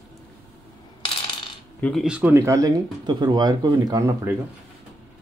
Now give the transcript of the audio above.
क्योंकि इसको निकालेंगे तो फिर वायर को भी निकालना पड़ेगा।